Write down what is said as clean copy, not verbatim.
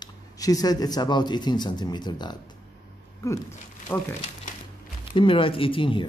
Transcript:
She said it's about 18 centimeter, Dad. Good. Okay. Let me write 18 here.